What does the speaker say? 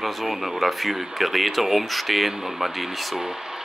Oder so, ne? Oder viel Geräte rumstehen und man die nicht so